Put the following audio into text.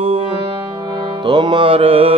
তোমার।